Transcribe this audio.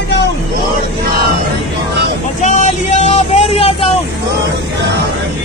बचा लिया बहरिया टाउन।